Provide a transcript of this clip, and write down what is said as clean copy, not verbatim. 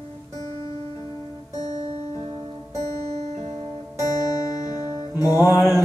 멀리.